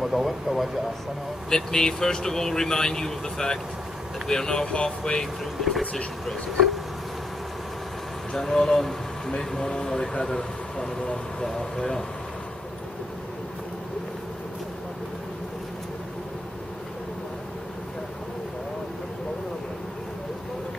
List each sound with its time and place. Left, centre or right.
0.0 s speech: centre
1.5 s speech: centre
5.4 s speech: centre
8.3 s speech: centre
11.4 s speech: centre